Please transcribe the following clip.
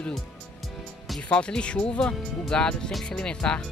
De falta de chuva, o gado tem que se alimentar.